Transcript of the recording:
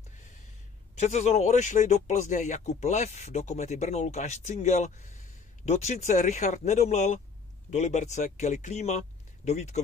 Před sezónou odešli do Plzně Jakub Lev, do Komety Brno Lukáš Cingel, do Třince Richard Nedomlel, do Liberce Kelly Klíma, do Vítkovic.